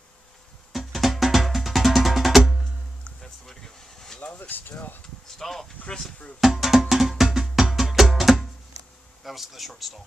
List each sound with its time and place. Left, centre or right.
0.7 s music: centre
3.6 s a sound: centre
4.3 s speech: left
5.4 s speech: centre
5.9 s speech: left
6.4 s music: centre
9.2 s speech: centre